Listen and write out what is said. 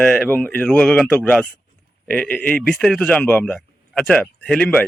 এবং রোগাক্রান্ত গাছ, এই বিস্তারিত জানবো আমরা। আচ্ছা হেলিম ভাই,